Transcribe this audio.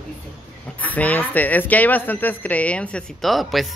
Dice. Sí, usted, es que hay bastantes creencias y todo, pues.